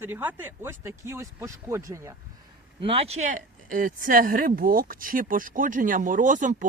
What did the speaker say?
Спостерігати ось такі ось пошкодження. Наче це грибок чи пошкодження морозом.